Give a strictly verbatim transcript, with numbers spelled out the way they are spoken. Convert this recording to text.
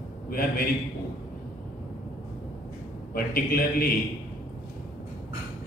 We are very poor. Particularly.